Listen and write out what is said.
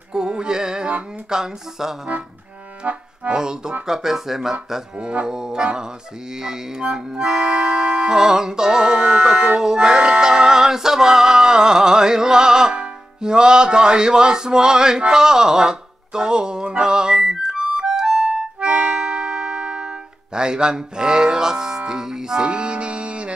Kujen kanssa. Ol tukka pesemättä huomasin. On toukokuu vertaansa vailla ja taivas vain kattona. Päivän pelasti sininen.